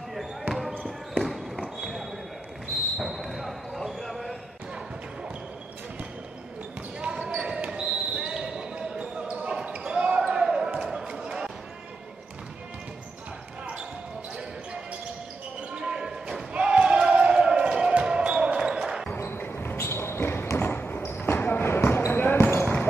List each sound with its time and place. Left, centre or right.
0.1 s basketball bounce: centre
3.1 s basketball bounce: centre
7.0 s basketball bounce: right
11.1 s a sound: centre
15.7 s basketball bounce: centre
19.1 s basketball bounce: left
19.9 s a sound: left
20.5 s basketball bounce: left